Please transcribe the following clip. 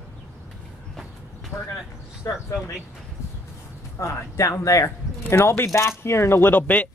We're gonna start filming down there. And I'll be back here in a little bit.